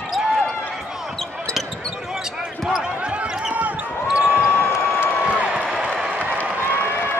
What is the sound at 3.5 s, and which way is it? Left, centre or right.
Basketball bounce, right.